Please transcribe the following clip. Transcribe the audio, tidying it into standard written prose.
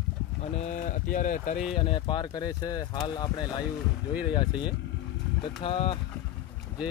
અને અત્યારે તરી અને પાર કરે છે. હાલ આપણે લાઈવ જોઈ રહ્યા છીએ. તથા જે.